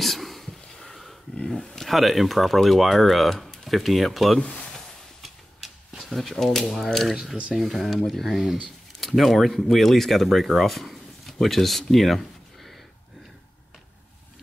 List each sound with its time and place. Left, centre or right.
0.0 s a sound: centre
1.5 s speech: centre
4.4 s speech: left
4.6 s a sound: centre
6.0 s speech: centre
8.3 s speech: centre
9.0 s speech: centre